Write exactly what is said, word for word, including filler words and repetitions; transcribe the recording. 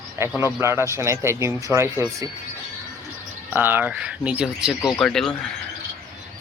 এখনও ব্লাড আসে নাই, তাই ডিম সরাই ফেলছি। আর নিচে হচ্ছে কোকাটেল।